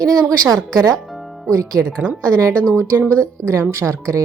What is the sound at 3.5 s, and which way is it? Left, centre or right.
Speech, right.